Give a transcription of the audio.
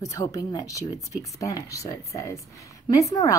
Was hoping that she would speak Spanish. So it says, Ms. Morel.